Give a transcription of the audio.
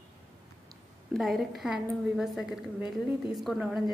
Direct handloom weavers దగ్గరికి వెళ్ళి తీసుకొని రావడం.